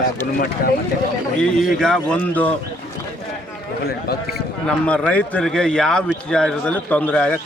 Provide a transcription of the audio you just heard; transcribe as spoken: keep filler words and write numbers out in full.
ಗುಣಮಟ್ಟ ಮತ್ತು ಈ- ಈಗ ಒಂದು ನಮ್ಮ ರೈತರಿಗೆ ಯಾವ ವಿಚಾರದಲ್ಲಿ ತೊಂದರೆ ಆಗಕ್ಕೆ.